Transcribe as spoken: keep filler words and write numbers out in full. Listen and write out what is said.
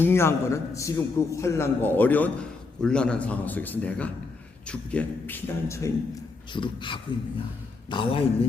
중요한 거는 지금 그 환난과 어려운 곤란한 상황 속에서 내가 주께 피난처인 주로 가고 있느냐, 나와 있느냐.